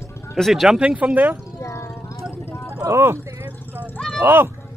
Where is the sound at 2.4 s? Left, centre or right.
Left.